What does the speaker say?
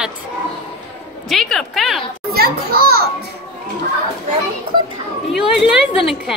Jacob, come! You're caught. You are less than a cat.